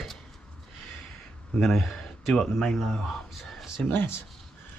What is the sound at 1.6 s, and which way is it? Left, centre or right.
Speech, centre.